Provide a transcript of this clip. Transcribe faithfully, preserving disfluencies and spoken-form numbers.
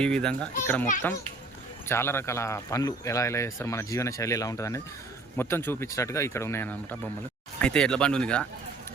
ఈ విధంగా ఇక్కడ మొత్తం చాలా రకాల పనులు ఎలా ఎలా చేస్తారు, మన జీవన శైలి ఎలా ఉంటుంది అనేది మొత్తం చూపించేటట్టుగా ఇక్కడ ఉన్నాయన్నమాట బొమ్మలు. అయితే ఎడ్ల బండి ఉంది కదా.